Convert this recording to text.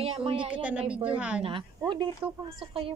Kung hindi kita Maya, may bird nabidyohan. na. Oh, dito, pasok kayo.